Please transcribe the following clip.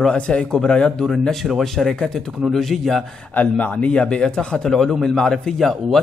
رؤساء كبريات دور النشر والشركات التكنولوجية المعنية بإتاحة العلوم المعرفية.